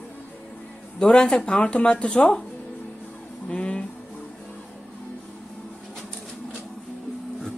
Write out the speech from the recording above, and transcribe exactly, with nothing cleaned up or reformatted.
노란색 방울토마토 줘? 음.